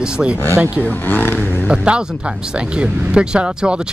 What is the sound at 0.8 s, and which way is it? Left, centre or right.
Speech, left.